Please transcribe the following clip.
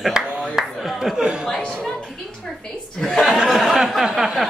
Why is she not kicking to her face today?